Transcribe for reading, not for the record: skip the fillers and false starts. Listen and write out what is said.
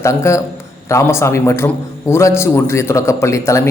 தங்க ராமசாமி மற்றும் ஊராட்சி ஒன்றிய தொடக்கப்பள்ளி தலைமை.